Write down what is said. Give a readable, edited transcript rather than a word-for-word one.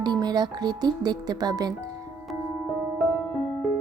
ডিমের আকৃতির দেখতে পাবেন।